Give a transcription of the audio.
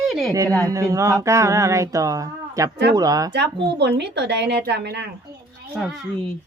เลข เด่น ก็ได้ หนึ่งรองเก้าแล้วอะไรต่อ จับคู่เหรอ จับคู่บนมีตัวใดแน่จ้ะแม่นาง 94